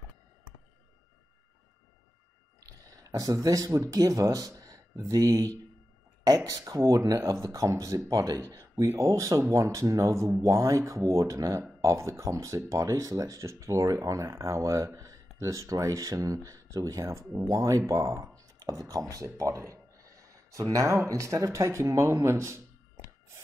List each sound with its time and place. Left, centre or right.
3.0 s speech: right
19.1 s a sound: right
20.7 s speech: right